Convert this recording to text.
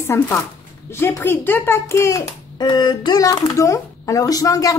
Sympa. J'ai pris deux paquets de lardons. Alors, je vais en garder.